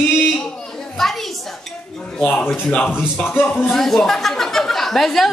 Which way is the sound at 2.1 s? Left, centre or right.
Centre.